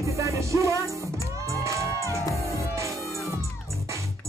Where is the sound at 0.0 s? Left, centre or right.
Right.